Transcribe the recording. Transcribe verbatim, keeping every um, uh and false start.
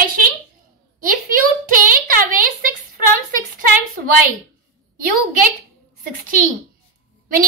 Question. If you take away six from six times y, you get sixteen. When